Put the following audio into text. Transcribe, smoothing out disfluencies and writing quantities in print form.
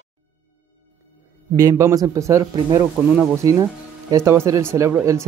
Bien, vamos a empezar primero con una bocina. Esta va a ser el cerebro.